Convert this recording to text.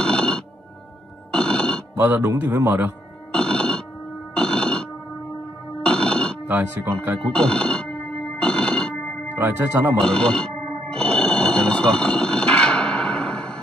Bao giờ đúng thì mới mở được. Đây, chỉ còn cái cuối cùng. Rồi, chắc chắn là mở được luôn. Ok, let's go.